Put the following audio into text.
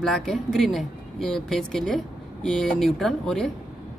Black है, green है, ये फेज के लिए, ये न्यूट्रल और ये।